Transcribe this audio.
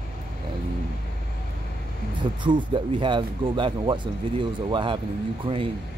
And the proof that we have, go back and watch some videos of what happened in Ukraine.